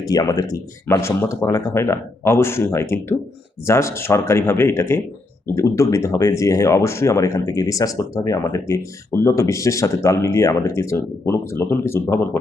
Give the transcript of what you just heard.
কি আমাদের কি মানসম্মত পড়ালেখা হয় না? অবশ্যই হয়, কিন্তু জাস্ট সরকারিভাবে এটাকে উদ্যোগ নিতে হবে যে হ্যাঁ, অবশ্যই আমার এখান থেকে রিসার্চ করতে হবে, আমাদেরকে উন্নত বিশ্বের সাথে তাল মিলিয়ে আমাদেরকে কোনো কিছু নতুন কিছু উদ্ভাবন করতে।